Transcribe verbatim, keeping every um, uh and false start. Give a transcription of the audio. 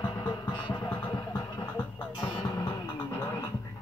(no speech)